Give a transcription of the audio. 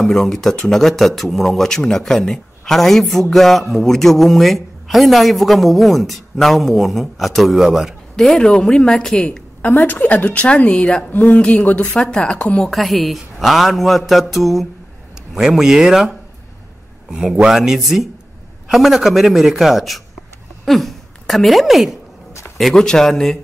33 umurongo wa 14, hari aho ivuga mu buryo bumwe, hari n'aho ivuga mu bundi, n'aho umuntu atobibabara. Rero muri make, amajwi aducanira mu ngingo dufata akomoka hehe? Ahantu hatatu: Mpwemu Yera, umugwanizi hamwe n'akameremere kacu. Kameremere? Ego cane.